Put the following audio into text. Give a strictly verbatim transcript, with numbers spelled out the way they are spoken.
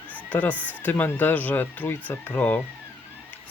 Teraz w tym Enderze Trójce Pro.